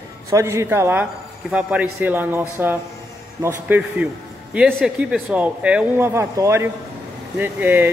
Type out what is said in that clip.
Só digitar lá que vai aparecer lá nosso perfil. E esse aqui, pessoal, é um lavatório, né,